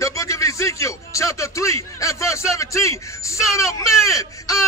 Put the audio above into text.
The book of Ezekiel, chapter 3 and verse 17. Son of man, I